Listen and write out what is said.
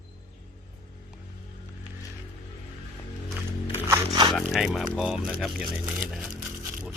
มีบูทสลักให้มาพร้อมนะครับ อยู่ในนี้นะบูท